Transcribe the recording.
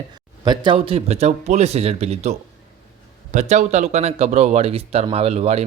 ભચાઉથી ભચાઉ પોલીસે ઝડપી લીધો. ભચાઉ તાલુકાના કબરાઉવાડી વિસ્તારમાં આવેલ વાડી.